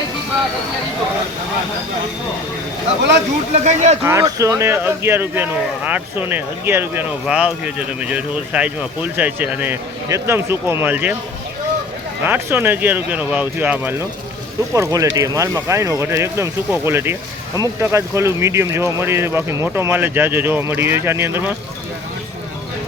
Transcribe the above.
ભલા જૂઠ લખાઈ જાય. 811 રૂપિયાનો, 811 રૂપિયાનો ભાવ થયો છે. તમે જોઈ શકો છો, સાઇઝમાં ફૂલ સાઇઝ છે અને એકદમ સૂકો માલ છે. 811 રૂપિયાનો ભાવ થયો આ માલનો. સુપર ક્વોલિટી, માલમાં કાંઈ ન ઘટે, એકદમ સૂકો ક્વોલિટી. અમુક ટકા જ ખોલું મીડિયમ જોવા મળી છે, બાકી મોટો માલ જ જાજો જોવા મળી રહ્યો છે આની અંદરમાં.